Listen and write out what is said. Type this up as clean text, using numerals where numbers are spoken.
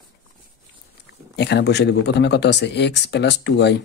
এখানে বসে দেবো। প্রথমে কত আছে? X plus 2y।